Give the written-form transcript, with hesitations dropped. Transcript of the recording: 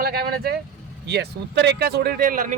मला काय म्हणायचं आहे? येस, उत्तर एकाच ओळीत लर्निंग.